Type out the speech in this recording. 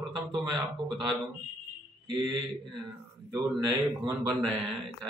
प्रथम तो मैं आपको बता दूं कि जो नए भवन बन रहे हैं, चाहे।